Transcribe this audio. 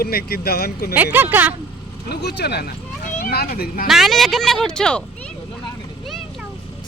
ఎక్కిద్దాం అనుకున్నా. ఎక్కక్క. నువ్వు కూర్చో నాన్న, నాన్న దగ్గర. నాన్న దగ్గరనే కూర్చో. నువ్వు నాన్న దగ్గర.